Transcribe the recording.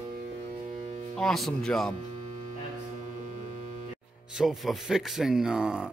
Awesome job. Absolutely. So for fixing